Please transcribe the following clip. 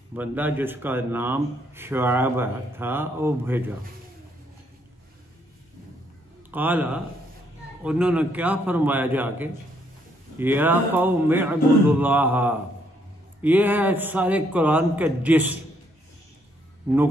बंदा जिसका नाम शुऐब था वो भेजा। काला, उन्होंने क्या फरमाया जाके, या कौम इब्दुल्लाह। ये है सारे कुरान का जिस।